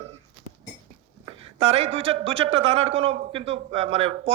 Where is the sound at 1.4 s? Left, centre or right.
Right.